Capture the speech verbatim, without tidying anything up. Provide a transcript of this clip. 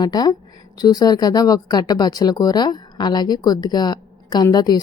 చూసారు కదా, ఒక కట్ట బచ్చల కూర, అలాగే కొద్దిగా కంద తీసుకు.